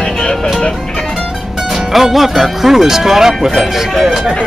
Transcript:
Oh, look, our crew has caught up with us.